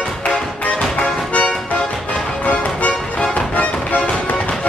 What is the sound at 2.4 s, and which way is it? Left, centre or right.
Music, left.